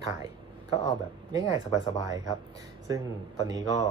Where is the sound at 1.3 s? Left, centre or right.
Centre.